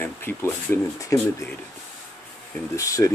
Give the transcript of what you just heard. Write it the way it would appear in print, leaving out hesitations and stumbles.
And people have been intimidated in this city.